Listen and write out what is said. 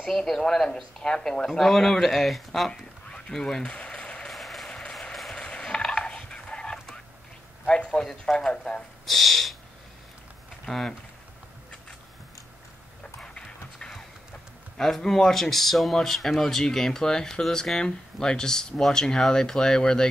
See, there's one of them just camping with a sniper. I'm going over to A. Oh, we win. Alright, Foyz, it's try hard time. Alright. I've been watching so much MLG gameplay for this game. Like, just watching how they play, where they